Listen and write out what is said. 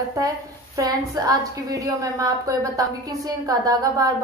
है। फ्रेंड्स, आज की वीडियो में मैं आपको ये बताऊंगी कि सीन का धागा बार।